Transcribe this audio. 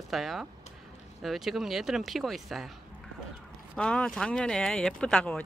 지금 얘들은 피고 있어요. 아, 작년에 예쁘다고.